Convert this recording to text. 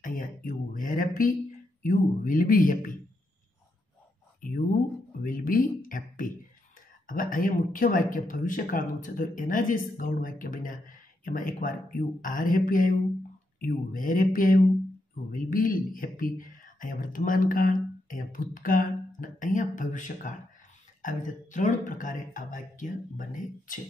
અહીંયા you were happy, you will be happy, you will be happy. હવે અહીંયા મુખ્ય વાક્ય ભવિષ્યકાળનું છે, તો એના જે ગૌણ વાક્ય બન્યા એમાં એકવાર you are happy આવ્યું, you were happy આવ્યું, you will be happy. અહીંયા વર્તમાનકાળ, અહીંયા ભૂતકાળ અને અહીંયા ભવિષ્યકાળ. આવી રીતે ત્રણ પ્રકારે આ વાક્ય બને છે.